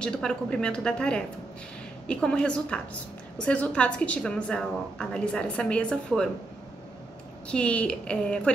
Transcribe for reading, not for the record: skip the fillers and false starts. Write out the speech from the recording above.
Para o cumprimento da tarefa. E como resultados? Os resultados que tivemos ao analisar essa mesa foram que foi